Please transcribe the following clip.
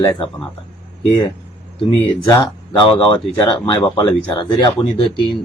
आपण आता की तुम्ही जा गावागावात विचारा, मायबापाला विचारा. जरी आपण इथं 3